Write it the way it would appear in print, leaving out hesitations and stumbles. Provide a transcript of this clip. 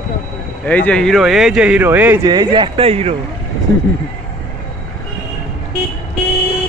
এই যে হিরো, এই যে হিরো, এই যে একটাই হিরো।